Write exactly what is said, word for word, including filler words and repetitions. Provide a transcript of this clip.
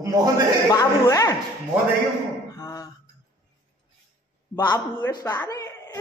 बाबू है। हाँ बाबू है सारे।